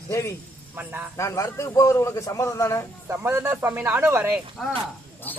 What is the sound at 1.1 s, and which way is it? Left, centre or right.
Speech, left.